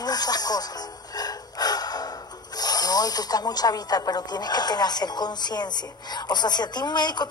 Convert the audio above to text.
Muchas cosas. No, y tú estás muy chavita, pero tienes que hacer conciencia. O sea, si a ti un médico